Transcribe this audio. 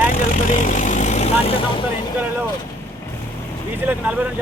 న్యాయం జరుగుతుంది. స్థానిక సంస్థల ఎన్నికలలో బీసీలకు 42.